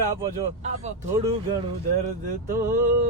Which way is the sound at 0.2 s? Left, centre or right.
Right.